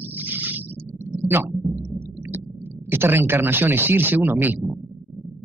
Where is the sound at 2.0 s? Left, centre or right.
Right.